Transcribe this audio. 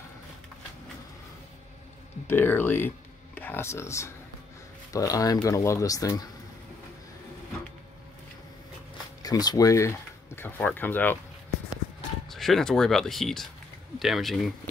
Barely passes, but I'm gonna love this thing. Comes way, look how far it comes out. So I shouldn't have to worry about the heat damaging.